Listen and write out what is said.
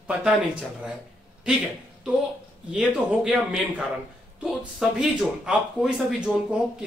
पता नहीं चल रहा है। ठीक है, तो ये तो हो गया मेन कारण। तो सभी जोन, आप कोई सा भी जोन को हो,